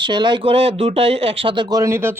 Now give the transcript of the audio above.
সেলাই করে দুটাই একসাথে করে নিতে।